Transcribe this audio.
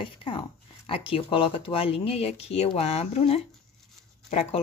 Vai ficar, ó. Aqui eu coloco a toalhinha e aqui eu abro, né? Pra colocar.